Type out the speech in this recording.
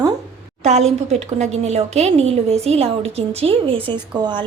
తాలింపు పెట్టుకున్న గిన్నెలోకి నీళ్లు వేసి ఇలా ఉడికించి వేసేసుకోవాలి.